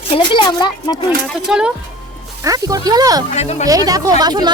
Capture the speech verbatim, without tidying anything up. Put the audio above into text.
ছেলে পেলে আমরা না তুই। তো চলো। হ্যাঁ, কি কর, কি হলো? এই দেখো বাসন।